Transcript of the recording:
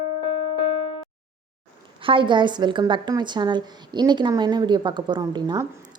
Hi guys, welcome back to my channel. இன்றைக்கி நம்ம என்ன வீடியோ பார்க்க போகிறோம் அப்படின்னா,